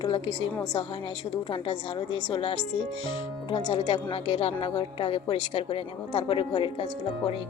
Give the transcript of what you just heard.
টোলা কিছুই মোছা হয় নাই, শুধু উঠানটা ঝাড়ু দিয়ে চলে আসছি। উঠান ঝাড়ুতে এখন আগে রান্নাঘরটা আগে পরিষ্কার করে নেব, তারপরে ঘরের কাজগুলো পরেই।